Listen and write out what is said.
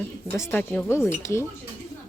Достатньо великий.